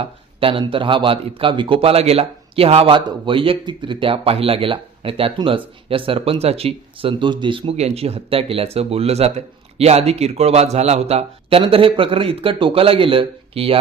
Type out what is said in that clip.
त्यानंतर हा वाद इतका विकोपाला गेला की हा वाद वैयक्तिकरित्या पाहिला गेला आणि त्यातूनच या सरपंचाची संतोष देशमुख यांची हत्या केल्याचं बोललं जात आहे. याआधी किरकोळ वाद झाला होता. त्यानंतर हे प्रकरण इतकं टोकाला गेलं की या